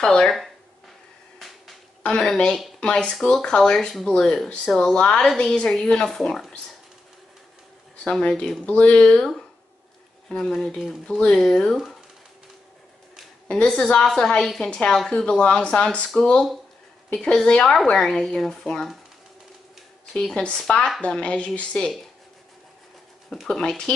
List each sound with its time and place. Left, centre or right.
0.0 s speech: centre
2.0 s speech: centre
8.0 s speech: centre
10.3 s speech: centre
11.1 s speech: centre
11.7 s speech: centre
13.5 s speech: centre
17.1 s speech: centre
20.1 s speech: centre
23.4 s speech: centre